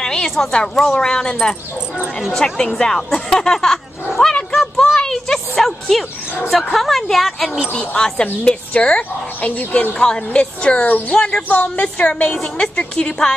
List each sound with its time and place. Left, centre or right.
0.0 s a woman's voice: centre
2.3 s speech: centre
4.7 s a sound: centre
6.7 s speech: centre
7.9 s a woman's voice: centre
9.9 s a woman's voice: centre
11.1 s a woman's voice: centre
11.4 s a woman's voice: left